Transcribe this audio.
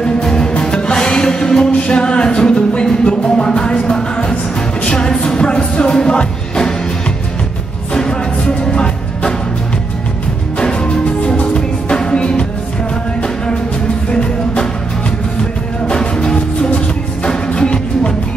The light of the moon shines through the window on my eyes, my eyes. It shines so bright, so white. So bright, so white. So much space between the sky and earth to fill, to fill. So much distance between you and me.